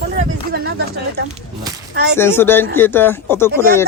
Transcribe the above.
Sensodyne কি এটা কত করে?